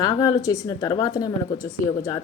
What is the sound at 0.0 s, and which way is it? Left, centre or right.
A woman's voice, centre.